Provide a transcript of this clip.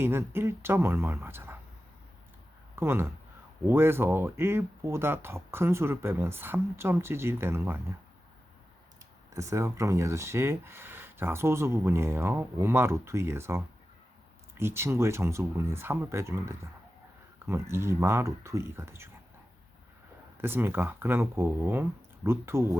2는 1점 얼마 얼마잖아. 그러면은 5에서 1보다 더 큰 수를 빼면 3점 찌질이 되는 거 아니야? 됐어요? 그러면 이 아저씨, 자, 소수 부분이에요. 5마 루트 2에서 이 친구의 정수 부분인 3을 빼주면 되잖아. 그러면 2마 루트 2가 돼주겠네. 됐습니까? 그래놓고 루트 5.